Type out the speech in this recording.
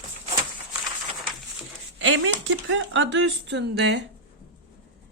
Emir kipi adı üstünde.